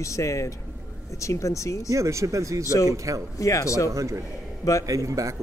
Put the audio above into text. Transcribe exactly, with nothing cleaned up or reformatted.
You said chimpanzees? Yeah, there's chimpanzees So, that can count to yeah, so- like a hundred. But and even backwards.